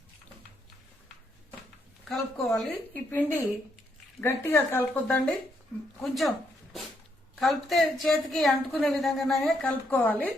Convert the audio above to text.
కలుపుకోవాలి. ఈ పిండి గట్టిగా కలపొద్దండి, కొంచెం కలిపితే చేతికి అంటుకునే విధంగానే కలుపుకోవాలి.